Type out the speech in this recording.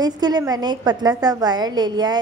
इसके लिए मैंने एक पतला सा वायर ले लिया है।